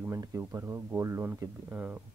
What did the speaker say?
के ऊपर हो, गोल्ड लोन के।